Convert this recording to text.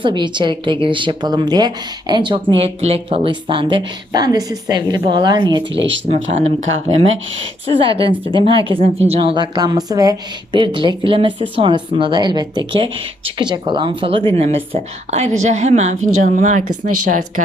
Bir içerikle giriş yapalım diye en çok niyet dilek falı istendi. Ben de siz sevgili boğalar niyetiyle içtim efendim kahvemi. Sizlerden istediğim herkesin fincana odaklanması ve bir dilek dilemesi, sonrasında da elbette ki çıkacak olan falı dinlemesi. Ayrıca hemen fincanımın arkasına işaret